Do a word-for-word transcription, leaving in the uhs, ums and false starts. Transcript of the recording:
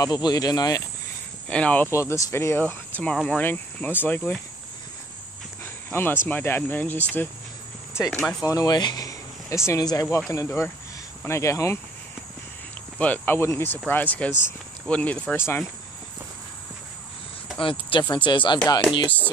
Probably tonight, and I'll upload this video tomorrow morning, most likely. Unless my dad manages to take my phone away as soon as I walk in the door when I get home. But I wouldn't be surprised, because it wouldn't be the first time. The difference is I've gotten used to